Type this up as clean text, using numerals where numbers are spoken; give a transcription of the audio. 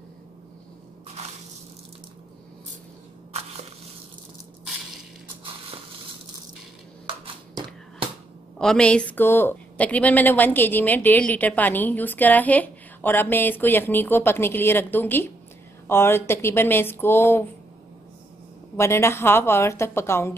और मैं इसको तकरीबन मैंने 1 kg में 1.5 लीटर पानी यूज़ करा है। और अब मैं इसको यखनी को पकने के लिए रख दूंगी और तकरीबन मैं इसको 1.5 आवर तक पकाऊंगी।